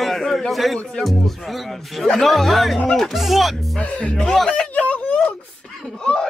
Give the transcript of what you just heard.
Young Walks, Young Walks. No, Young Walks. What? What? Young Walks.